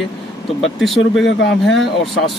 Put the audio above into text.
तो 3200 रुपये का काम है और 700।